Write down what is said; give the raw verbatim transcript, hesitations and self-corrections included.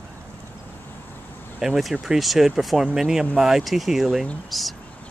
And with your priesthood perform many a mighty healings.